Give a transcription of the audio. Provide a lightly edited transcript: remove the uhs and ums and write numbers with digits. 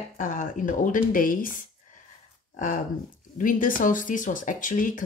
In the olden days, winter solstice was actually